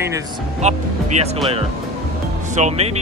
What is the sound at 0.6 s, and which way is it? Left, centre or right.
Speech, centre.